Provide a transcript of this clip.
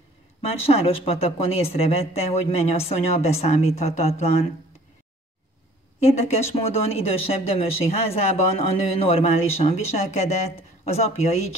Már Sárospatakon észrevette, hogy menyasszonya beszámíthatatlan. Érdekes módon idősebb dömösi házában a nő normálisan viselkedett, az apja így.